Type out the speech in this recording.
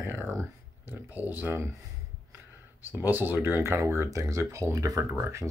Arm, and it pulls in. So the muscles are doing kind of weird things. They pull in different directions.